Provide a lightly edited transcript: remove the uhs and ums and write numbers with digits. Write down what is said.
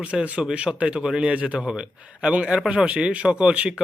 সাইজের ছবি সত্যায়িত করে নিয়ে যেতে হবে এবং এর পাশাপাশি সকল শিক্ষা।